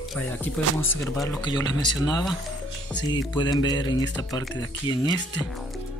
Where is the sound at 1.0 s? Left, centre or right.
Centre.